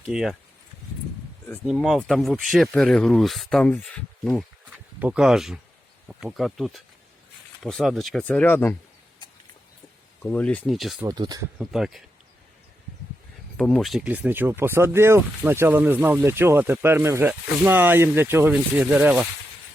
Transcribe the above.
Я знімав, там взагалі перегруз. Там, ну, покажу. А поки тут посадочка ця рядом. Коло лісничества тут отак. Помощник лісничого посадив. Спочатку не знав, для чого, а тепер ми вже знаємо, для чого він ці дерева.